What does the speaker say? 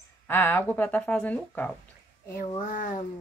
A água para tá fazendo o caldo. Eu amo.